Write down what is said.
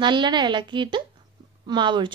നല്ലോണം ഇളക്കിയിട്ട് മാവ് ഒഴിച്ചു.